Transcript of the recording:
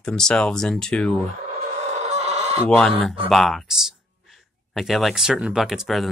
Themselves into one box. Like they like certain buckets better than